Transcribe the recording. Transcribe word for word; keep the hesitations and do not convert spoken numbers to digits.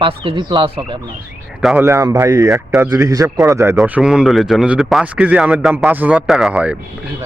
পাঁচ KG plus হবে আপনার। তাহলে আম- ভাই একটা যদি হিসাব করা যায় দর্শক মণ্ডলীর জন্য, যদি পাঁচ কেজি আমের দাম পাঁচ হাজার টাকা হয়। জি ভাই।